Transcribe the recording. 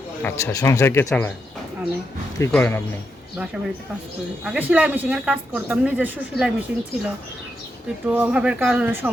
আচ্ছা, সংসার কে চালায়? আমি। কি করেন আপনি? বাসা বাড়িতে কাজ করি। আগে সেলাই মেশিনের কাজ করতাম, নিজস্ব সেলাই মেশিন ছিল, তো একটু অভাবের কারণে।